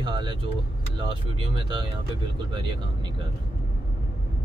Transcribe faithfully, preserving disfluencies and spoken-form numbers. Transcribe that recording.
हाल है जो last video में था, यहाँ पे बिल्कुल बहरिया काम नहीं कर रहा।